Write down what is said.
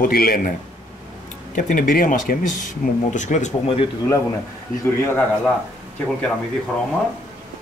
Ό,τι λένε. Και από την εμπειρία μας και εμείς, μοτοσυκλέτες που έχουμε δει ότι δουλεύουν λειτουργικά καλά και έχουν κεραμιδί χρώμα.